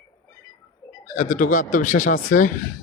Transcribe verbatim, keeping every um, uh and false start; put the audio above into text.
এতটুকু আত্মবিশ্বাস আছে।